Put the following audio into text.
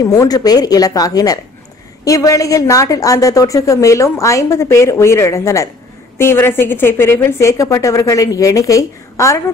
3 பேர் இலக்காகினர். இவ்வேளையில் நாட்டில் அந்த தொற்றுக்கு மேலும் 50 பேர் உயிரிழந்தனர். தீவிர சிகிச்சை பிரிவில் சேர்க்கப்பட்டவர்களின் எண்ணிக்கை.